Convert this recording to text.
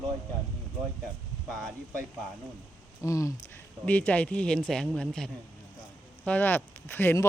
ลอยจากนี่ลอยจากป่านี้ไปป่านู่น ดีใจที่เห็นแสงเหมือนกัน เพราะว่าเห็น